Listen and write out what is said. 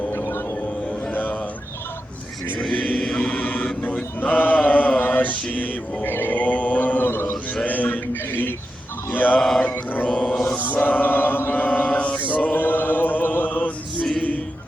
Згинуть наші вороженьки, як роса на сонці.